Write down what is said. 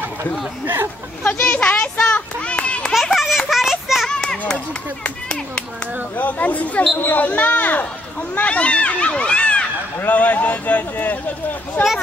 서준이 잘했어. 대사는 잘했어. 저도 배고픈가 봐요. 난 진짜 엄마, 나 무슨 거. 올라와, 이제.